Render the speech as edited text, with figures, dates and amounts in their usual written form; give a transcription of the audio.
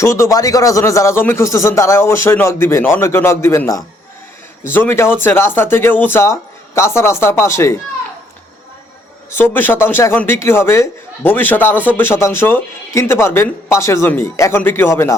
শুধু বাড়ি করার জন্য যারা জমি খুঁজতেছেন তারা অবশ্যই নক দিবেন, অন্য কেউ নক দিবেন না। জমিটা হচ্ছে রাস্তা থেকে উঁচা, কাঁচা রাস্তার পাশে। 24% এখন বিক্রি হবে, ভবিষ্যতে আরও 24% কিনতে পারবেন। পাশের জমি এখন বিক্রি হবে না।